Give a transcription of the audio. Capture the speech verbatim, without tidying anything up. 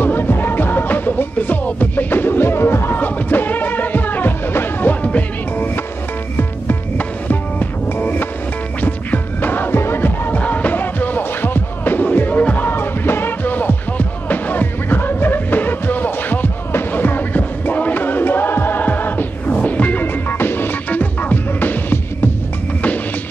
And cut the other hookers off and make it lady. 'Cause I'ma tell you, my man, you got the right one, baby.